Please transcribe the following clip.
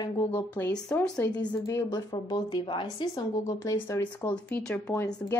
And Google Play Store, so it is available for both devices. On Google Play Store, it's called FeaturePoints.